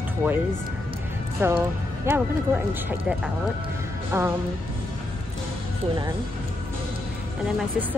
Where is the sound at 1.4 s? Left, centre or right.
Centre.